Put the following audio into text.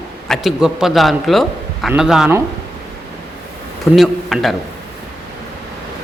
అతి గొప్ప దాంట్లో అన్నదానం పుణ్యం అంటారు.